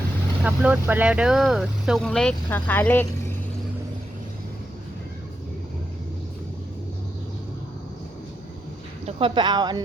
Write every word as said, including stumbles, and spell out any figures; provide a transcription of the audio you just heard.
ขับรถไปแล้วเด้อส่งเล็กค่ะขายเล็ก เดี๋ยวค่อยไปเอาอัน